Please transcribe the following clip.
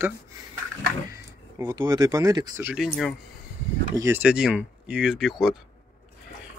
Да. Вот у этой панели, к сожалению, есть один USB ход.